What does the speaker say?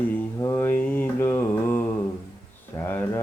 হইল সারা।